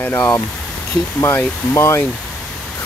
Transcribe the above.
And keep my mind